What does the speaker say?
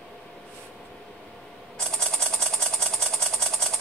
(no speech)